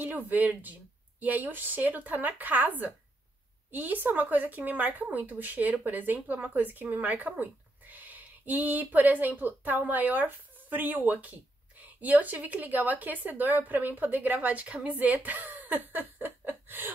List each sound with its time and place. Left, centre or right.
0.0 s speech: right
3.7 s speech: right